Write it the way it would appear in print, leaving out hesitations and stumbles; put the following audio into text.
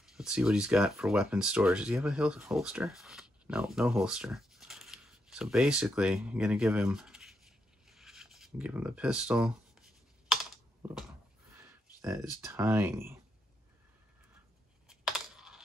Let's see what he's got for weapon storage. Does he have a holster? No, no holster. So basically, I'm going to give him the pistol. That is tiny.